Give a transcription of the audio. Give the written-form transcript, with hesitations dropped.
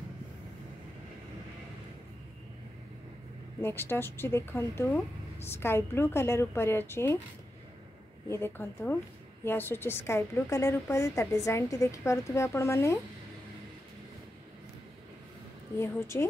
Next ଆସୁଛି ଦେଖନ୍ତୁ, sky blue colour ଉପରେ ଅଛି। ଇଏ ଦେଖନ୍ତୁ, ଇଏ ଆସୁଛି sky blue colour ଉପରେ। ତା ଡିଜାଇନଟି ଦେଖିପାରୁଥିବେ ଆପଣମାନେ। ଇଏ ହେଉଛି।